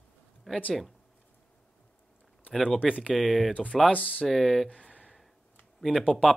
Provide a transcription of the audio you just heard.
Έτσι. Ενεργοποιήθηκε το flash. Είναι pop-up.